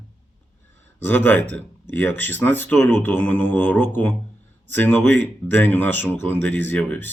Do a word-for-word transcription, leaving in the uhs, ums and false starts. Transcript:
Згадайте, як шістнадцятого лютого минулого року цей новий день у нашому календарі з'явився.